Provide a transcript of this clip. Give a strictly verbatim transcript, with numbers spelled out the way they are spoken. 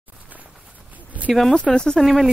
Aquí vamos con esos animalitos.